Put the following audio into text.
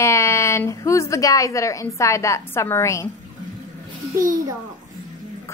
And who's the guys that are inside that submarine? Beetles.